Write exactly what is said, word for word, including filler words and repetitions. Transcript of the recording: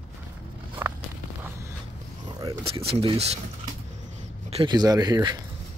All right, let's get some of these cookies out of here.